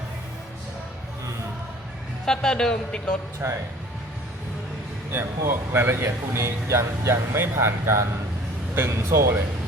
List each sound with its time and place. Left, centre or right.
2.2 s a man's voice: centre
3.4 s speech: right
5.7 s speech: right